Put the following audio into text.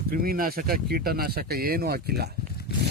ಕ್ರಿಮಿನಾಶಕ, ಕೀಟನಾಶಕ ಏನೂ ಹಾಕಿಲ್ಲ.